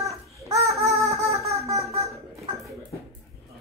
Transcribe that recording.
(no speech)